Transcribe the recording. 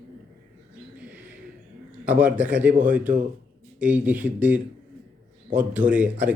আবার দেখা যাবে হয়তো এই নিষিদ্ধের পথ ধরে আরেক।